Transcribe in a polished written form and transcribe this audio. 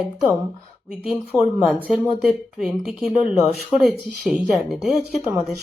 একদম উইদিন 4 মান্থসের মধ্যে 20 kilo loss করেছি, সেই জার্নিটাই আজকে তোমাদের।